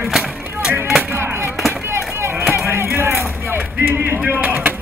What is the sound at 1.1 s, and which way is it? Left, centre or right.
Music, right.